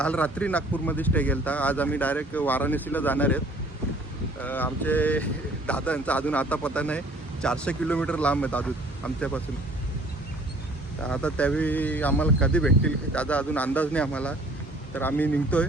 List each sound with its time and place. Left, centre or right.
0.0 s a man's voice: centre
4.4 s a man's voice: centre
11.0 s a man's voice: centre